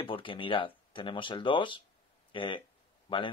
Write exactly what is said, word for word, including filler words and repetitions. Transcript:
Porque mirad, tenemos el dos, eh, Valencia.